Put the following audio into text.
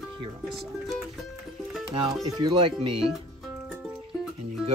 Here on the side. Now, if you're like me and you go